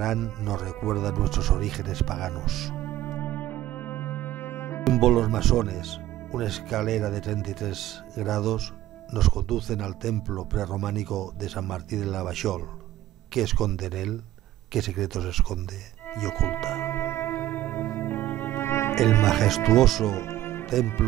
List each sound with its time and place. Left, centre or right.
0.0 s speech: centre
2.7 s music: left
4.8 s speech: centre
16.8 s music: left
19.2 s speech: centre
20.1 s music: left